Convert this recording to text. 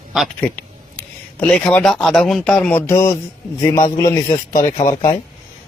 8 fit. তাহলে এই খাবারটা আধা ঘন্টার মধ্যেও যে মাছগুলো নিচের স্তরে খাবার খায়,